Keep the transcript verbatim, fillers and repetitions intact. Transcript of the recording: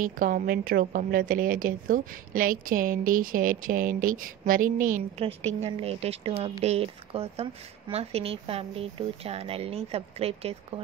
Comment రూపంలో తెలియజేస్తూ like చేయండి, షేర్ చేయండి. మరిన్ని interesting and latest updates కోసం మా సినీ ఫ్యామిలీ టూ ఛానల్ని సబ్స్క్రైబ్ చేసుకోండి.